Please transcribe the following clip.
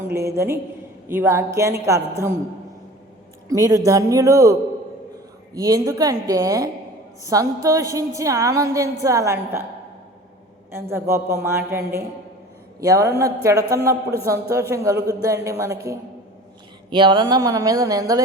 లేదని ఈ వాక్యానికి అర్థం. మీరు ధన్యులు, ఎందుకంటే సంతోషించి ఆనందించాలంట. ఎంత గొప్ప మాట అండి. ఎవరన్నా తిడుతున్నప్పుడు సంతోషం కలుగుద్దండి మనకి? ఎవరన్నా మన మీద నిందలు.